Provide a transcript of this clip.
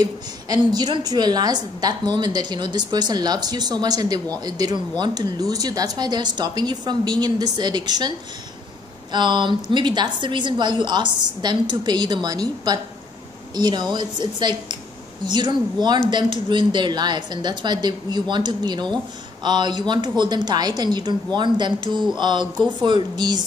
And you don't realize at that moment that this person loves you so much and they don't want to lose you. That's why they're stopping you from being in this addiction. Maybe that's the reason why you ask them to pay you the money, but it's like you don't want them to ruin their life, and that's why you want to hold them tight, and you don't want them to go for these.